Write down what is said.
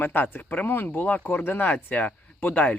Мета цих перемовин була координація подальших.